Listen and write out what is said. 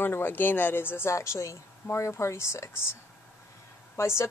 Wonder what game that is. It's actually Mario Party 6. My step.